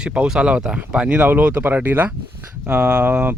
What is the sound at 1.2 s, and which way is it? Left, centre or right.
Speech, right.